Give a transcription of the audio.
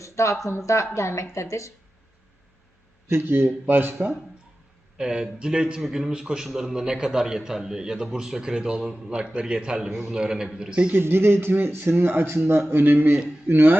Da aklımıza gelmektedir. Peki başka? Dil eğitimi günümüz koşullarında ne kadar yeterli ya da burs ve kredi olanakları yeterli mi? Bunu öğrenebiliriz. Peki dil eğitimi senin açından önemi, üniversite